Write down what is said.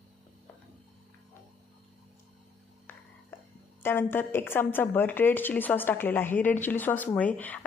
त्यानंतर 1 चमचाभर red chilli sauce टाकलेला आहे. Red chilli सॉसमुळे.